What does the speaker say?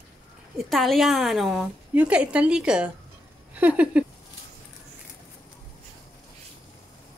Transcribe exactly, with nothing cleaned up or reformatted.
Italiano. You kat Italy ke?